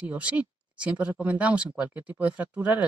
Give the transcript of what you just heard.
Sí o sí. Siempre recomendamos en cualquier tipo de fractura.